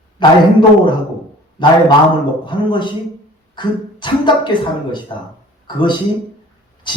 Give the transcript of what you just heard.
나의 행동을 하고 나의 마음을 먹고 하는 것이 그 참답게 사는 것이다. 그것이.